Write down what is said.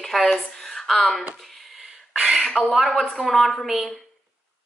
Because a lot of what's going on for me